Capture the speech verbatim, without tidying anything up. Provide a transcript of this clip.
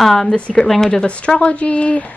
Um, The Secret Language of Astrology.